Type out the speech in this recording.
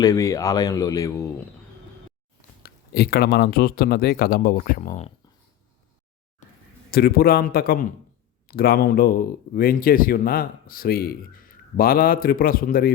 లేవి ఆలయంలో లేవు. ఇక్కడ మనం చూస్తున్నదే కదంబ వృక్షము. త్రిపురాంతకం గ్రామంలో వేంచేసి ఉన్న శ్రీ బాలా త్రిపుర సుందరి.